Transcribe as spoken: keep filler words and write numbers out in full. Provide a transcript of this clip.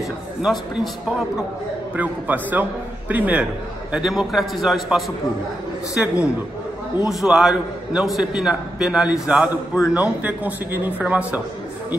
Nossa principal preocupação, primeiro, é democratizar o espaço público. Segundo, o usuário não ser penalizado por não ter conseguido informação.